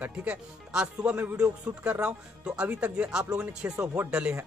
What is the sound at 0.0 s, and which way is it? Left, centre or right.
Speech, centre.